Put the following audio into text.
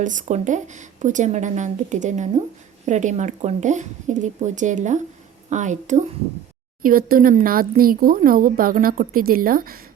ಬಳಸ್ಕೊಂಡೆ ಪೂಜೆ ಮಾಡೋಣ ಅಂದ್ಬಿಟ್ಟಿದ್ದೆ. ನಾನು ರೆಡಿ ಮಾಡಿಕೊಂಡೆ. ಇಲ್ಲಿ ಪೂಜೆ ಎಲ್ಲ ಆಯಿತು. ಇವತ್ತು ನಮ್ಮ ನಾದಿನಿಗೂ ನಾವು ಬಾಗಿನ ಕೊಟ್ಟಿದ್ದಿಲ್ಲ.